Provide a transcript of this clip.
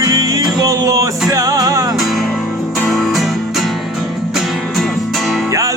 Її волосся. Я